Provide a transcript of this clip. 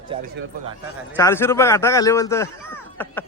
400 रुपये घाटा खाली. 400 रुपये घाटा खाली बोलतो.